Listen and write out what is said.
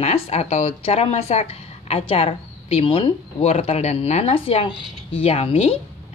Atau cara masak acar timun, wortel, dan nanas yang yummy.